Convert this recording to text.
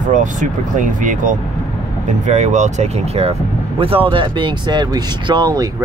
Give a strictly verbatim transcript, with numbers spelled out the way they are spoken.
Overall, super clean vehicle, been very well taken care of. With all that being said, we strongly